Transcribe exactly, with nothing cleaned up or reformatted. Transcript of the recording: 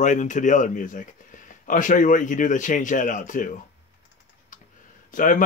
Right into the other music. I'll show you what you can do to change that out too. So I have my